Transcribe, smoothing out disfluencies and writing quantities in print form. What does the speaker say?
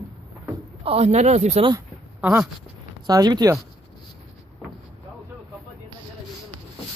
Ah, nereden atayım sana? Aha. Şarjı bitiyor.